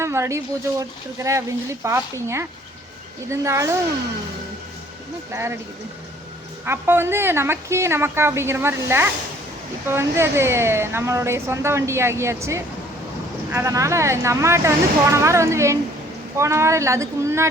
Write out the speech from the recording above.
மறுபடியும் பூஜை ஓட்டுருக்கிற அப்படின்னு சொல்லி பார்ப்பீங்க. இருந்தாலும் என்ன கிளார் அடிக்குது. அப்போ வந்து நமக்கே நமக்கா அப்படிங்கிற மாதிரி இல்லை. இப்போ வந்து அது நம்மளுடைய சொந்த வண்டி ஆகியாச்சு. அதனால் இந்த அம்மாட்ட வந்து போன வாரம் வந்து போன வாரம் இல்லை, அதுக்கு முன்னாடி.